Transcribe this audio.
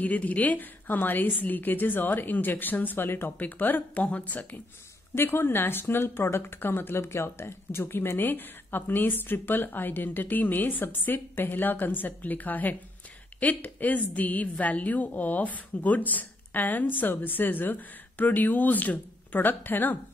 धीरे धीरे हमारे इस लीकेजेस और इंजेक्शंस वाले टॉपिक पर पहुंच सकें। देखो, नेशनल प्रोडक्ट का मतलब क्या होता है, जो कि मैंने अपनी इस ट्रिपल आइडेंटिटी में सबसे पहला कंसेप्ट लिखा है। It is the value of goods and services produced, product है ना।